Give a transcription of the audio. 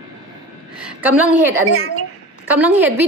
กำลังเฮ็ดวิ